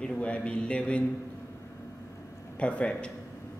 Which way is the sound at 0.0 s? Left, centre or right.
Centre.